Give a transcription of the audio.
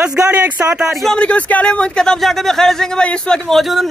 10 गाड़ियां एक साथ आ रही है। अस्सलाम वालेकुम, इसके आले उम्मीद करता हूं जाकर भी खैर से भाई। इस वक्त मौजूद।